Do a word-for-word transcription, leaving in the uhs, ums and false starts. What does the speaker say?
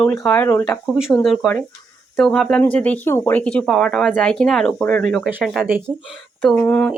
Role খাওয়ায়, রোলটা খুবই সুন্দর করে। তো ভাবলাম যে দেখি উপরে কিছু পাওয়া টাওয়া যায় কিনা, আর উপরের লোকেশানটা দেখি। তো।